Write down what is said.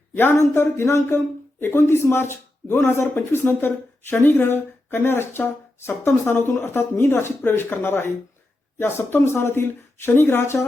यानंतर दिनांक 29 मार्च 2025 नंतर शनिग्रह कन्या राशीच्या सप्तम स्थानातून अर्थात मीन राशीत प्रवेश करणार आहे. या सप्तम स्थानातील शनिग्रहाच्या.